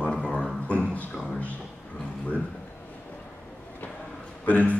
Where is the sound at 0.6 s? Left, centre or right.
Left.